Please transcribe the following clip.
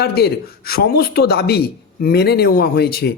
সমস্ত দাবি মেনে নেওয়া হয়েছে।